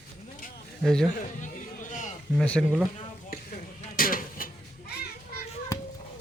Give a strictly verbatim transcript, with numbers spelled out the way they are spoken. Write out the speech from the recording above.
এই যে মেশিনগুলো।